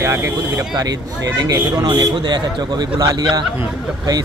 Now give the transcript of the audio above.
आके खुद गिरफ्तारी दे देंगे। फिर उन्होंने खुद SHO को भी बुला लिया। कहीं।